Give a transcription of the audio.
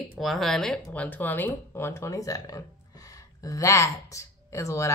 100, 120, 127. That is what